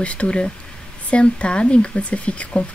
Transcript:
Postura sentada em que você fique confortável.